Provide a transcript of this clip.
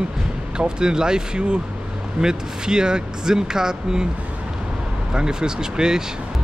Kauft den LiveView mit 4 SIM-Karten. Danke fürs Gespräch.